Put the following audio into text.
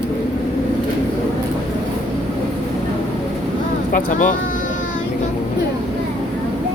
딱 잡아. 내가 뭐.